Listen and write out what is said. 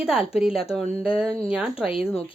താല്പര്യമില്ലാത്തതുകൊണ്ട് ഞാൻ ട്രൈ ചെയ്ത് നോക്കി.